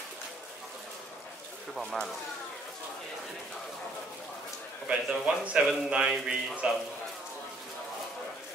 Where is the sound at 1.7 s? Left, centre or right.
Centre.